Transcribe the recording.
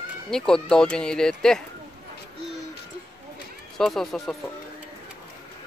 2個同時に入れて。そうそうそうそうそう。